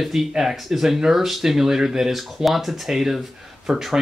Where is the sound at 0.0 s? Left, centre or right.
Centre.